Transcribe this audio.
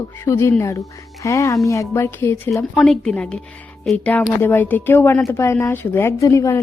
সুজির নাড়ু। হ্যাঁ, আমি একবার খেয়েছিলাম অনেক দিন আগে। এইটা আমাদের বাড়িতে কেউ বানাতে পারে না, শুধু একজনই বানাতে।